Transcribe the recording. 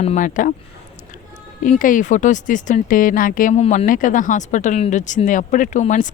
అనమాట. ఇంకా ఈ ఫొటోస్ తీస్తుంటే నాకేమో మొన్నే కదా హాస్పిటల్ నుండి వచ్చింది, అప్పుడే 2 మంత్స్.